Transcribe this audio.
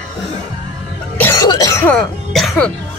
(no speech)